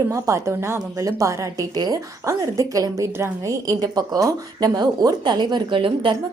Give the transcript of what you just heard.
பார்த்தோன்னா அவங்களும் பாராட்டிட்டு அங்கிருந்து கிளம்பிடுறாங்க. இந்த பக்கம் நம்ம ஊர் தலைவர்களும் தர்ம